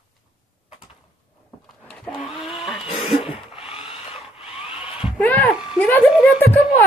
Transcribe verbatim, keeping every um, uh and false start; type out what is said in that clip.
А, не надо меня атаковать!